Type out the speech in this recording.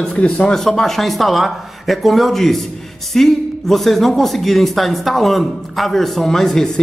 Descrição, é só baixar e instalar. É como eu disse, se vocês não conseguirem estar instalando a versão mais recente,